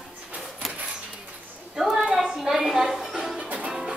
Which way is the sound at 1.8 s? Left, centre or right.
Centre.